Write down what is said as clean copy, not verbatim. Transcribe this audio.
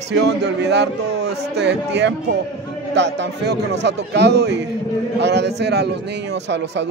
De olvidar todo este tiempo tan feo que nos ha tocado y agradecer a los niños, a los adultos.